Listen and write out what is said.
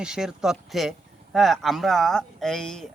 তথ্যে হ্যাঁ আমরা এই।